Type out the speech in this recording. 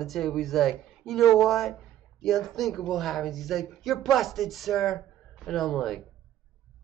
The table. He's like, you know what? The unthinkable happens. He's like, you're busted, sir. And I'm like,